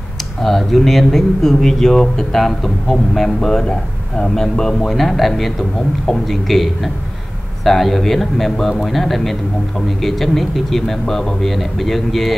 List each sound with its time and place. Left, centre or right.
0.4 s a man's voice: centre